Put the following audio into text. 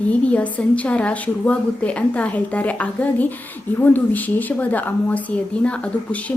ದೇವಿಯ ಸಂಚಾರ ಶುರುವಾಗುತ್ತೆ ಅಂತ ಹೇಳ್ತಾರೆ. ಹಾಗಾಗಿ ಈ ಒಂದು ವಿಶೇಷವಾದ ಅಮಾವಾಸ್ಯೆಯ ದಿನ, ಅದು ಪುಷ್ಯ.